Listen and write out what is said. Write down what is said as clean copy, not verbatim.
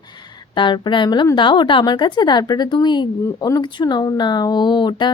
তারপরে আমি বললাম দাও ওটা আমার কাছে, তারপরে তুমি অন্য কিছু নাও না, ও ওটা।